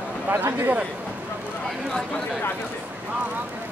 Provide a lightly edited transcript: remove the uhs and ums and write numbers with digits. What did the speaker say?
राजीव किधर है?